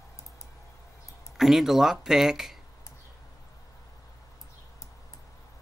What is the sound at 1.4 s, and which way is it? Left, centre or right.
Speech, centre.